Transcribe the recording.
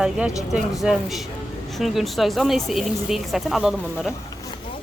Gerçekten güzelmiş. Şunun görüntüsü daha güzel ama neyse, elimizde değil zaten, alalım onları.